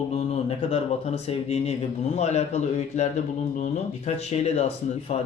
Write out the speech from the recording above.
Olduğunu, ne kadar vatanı sevdiğini ve bununla alakalı öğütlerde bulunduğunu birkaç şeyle de aslında ifade